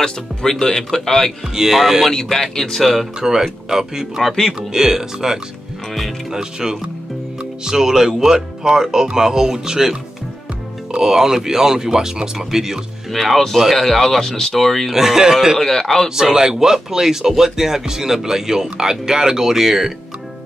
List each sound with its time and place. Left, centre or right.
0.0 s speech: centre
1.5 s speech: centre
2.2 s speech: centre
2.8 s speech: centre
3.2 s speech: centre
11.0 s speech: centre
13.1 s speech: centre
14.9 s speech: centre
15.6 s speech: centre
16.2 s speech: centre